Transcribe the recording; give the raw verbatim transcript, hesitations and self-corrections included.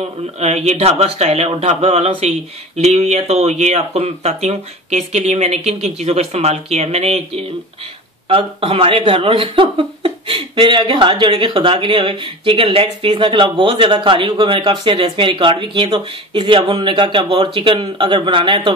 ये ढाबा स्टाइल है और ढाबे वालों से ही ली हुई है। तो ये आपको मैं बताती हूँ कि इसके लिए मैंने किन किन चीज़ों का इस्तेमाल किया है। मैंने अब हमारे घर वालों मेरे आगे हाथ जोड़े के खुदा के लिए हमें chicken legs piece ना खिलाफ बहुत ज़्यादा खा ली, क्योंकि मैंने काफ़ी सारे रेसिपियाँ रिकॉर्ड भी की हैं, तो इसलिए अब उन्होंने कहा कि अब और चिकन अगर बनाना है तो।